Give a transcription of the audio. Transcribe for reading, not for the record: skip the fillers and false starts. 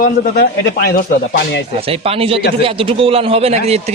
দাদা এটা পানি ধরছে দাদা, পানি আইছে। আচ্ছা, এই পানি যতটুকু এতটুকু উলান হবে নাকি এর থেকে?